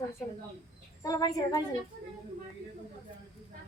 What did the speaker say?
চলো চলো, বাড়ি চলো, বাড়ি চলো।